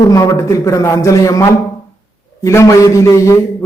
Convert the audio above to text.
மாவட்டத்தில் பிறந்த அஞ்சலையம்மாள் இளம் வயதிலேயே